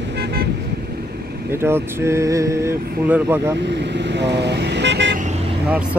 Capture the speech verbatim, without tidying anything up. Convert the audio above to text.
এটা হচ্ছে ফুলের বাগান, নার্সারি।